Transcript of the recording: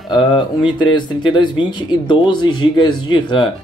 Um i3 3220 e 12 GB de RAM.